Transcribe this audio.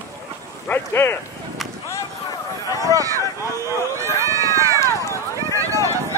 Right there.